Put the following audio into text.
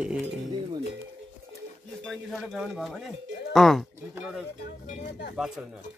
30-35वटा ब्याउनु भयो भने दुई तिनवटा बाँच्छ उनीहरू।